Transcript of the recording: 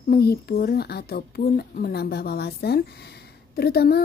menghibur, ataupun menambah wawasan, terutama